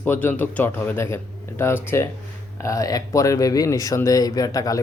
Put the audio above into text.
পর্যন্ত চট হবে। দেখেন এটা হচ্ছে এক পরের বেবি, নিঃসন্দেহে এই পেয়ারটা কালেক্ট।